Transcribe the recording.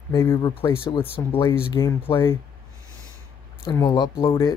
Maybe replace it with some Blaze gameplay, and we'll upload it.